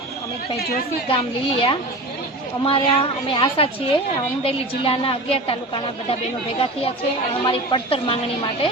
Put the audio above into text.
અમિતભાઈ જોશી, ગામ લીલિયા. અમે આશા છીએ, અમરેલી જિલ્લાના 11 તાલુકાના બધા બહેનો ભેગા થયા છે અમારી પડતર માંગણી માટે.